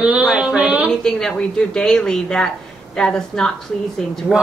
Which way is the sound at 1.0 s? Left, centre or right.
Centre.